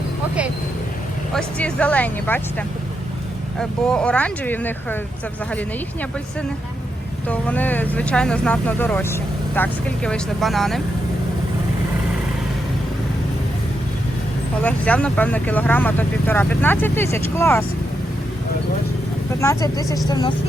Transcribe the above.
Окей. Ось ці зелені, бачите? Бо оранжеві в них це взагалі не їхні апельсини, то вони, звичайно, знатно дорожчі. Так, скільки вийшли банани? Олег взяв, напевно, кілограм, а то півтора. 15 тисяч, клас! 15 тисяч це в нас.